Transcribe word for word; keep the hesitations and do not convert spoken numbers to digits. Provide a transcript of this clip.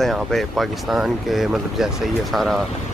यहाँ पे पाकिस्तान के मतलब जैसे ही है सारा।